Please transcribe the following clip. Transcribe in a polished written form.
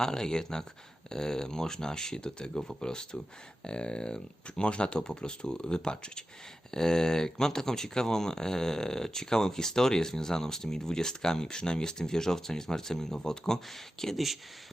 Ale jednak można się do tego po prostu, można to po prostu wypaczyć. Mam taką ciekawą historię związaną z tymi dwudziestkami, przynajmniej z tym wieżowcem i z Marcelim Nowotką. Kiedyś